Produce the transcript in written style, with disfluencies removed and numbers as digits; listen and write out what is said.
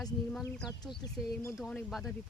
নির্মাণ কাজ চলতেছে, এর মধ্যে অনেক বাধা।